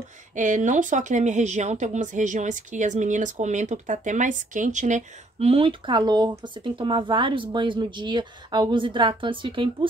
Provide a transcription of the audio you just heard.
Não só aqui na minha região, tem algumas regiões que as meninas comentam que tá até mais quente, né? Muito calor, você tem que tomar vários banhos no dia, alguns hidratantes ficam impossível.